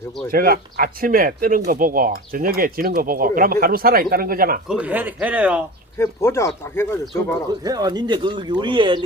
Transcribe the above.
제가 아침에 뜨는 거 보고 저녁에 지는 거 보고 그러면 하루 살아 있다는 거잖아. 그거 해래요. 해 보자 딱 해가지고 저 봐라. 그 해 아닌데 그 유리에.